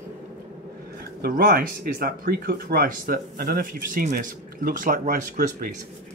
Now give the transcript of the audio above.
The rice is that pre-cooked rice that, I don't know if you've seen this, looks like Rice Krispies.